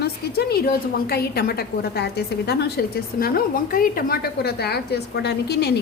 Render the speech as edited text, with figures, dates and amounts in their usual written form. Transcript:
Kitchen. ఈరోజు వంకాయ టమాటా కూర తయారు చేసే విధానం షేర్ చేస్తున్నాను. వంకాయ టమాటా కూర తయారు చేసుకోవడానికి నేను